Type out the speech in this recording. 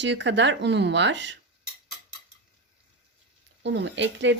Kadar unum var. Unumu ekledim.